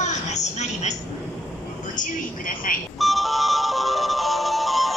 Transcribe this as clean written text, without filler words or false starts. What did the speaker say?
アが閉まります。ご注意ください。